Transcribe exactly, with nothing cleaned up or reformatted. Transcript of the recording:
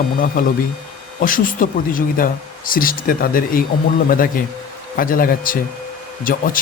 মুনাফালোভী অসুস্থ প্রতিযোগিতা সৃষ্টিতে তাদের এই অমূল্য মেধাকে কাজে লাগাচ্ছে, যা।